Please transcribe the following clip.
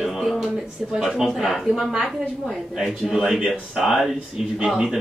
Você pode comprar. Tem uma máquina de moeda. A gente viu lá em Versalhes, em Giverny.